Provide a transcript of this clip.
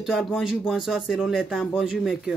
Étoiles, bonjour, bonsoir selon les temps, bonjour mes cœurs.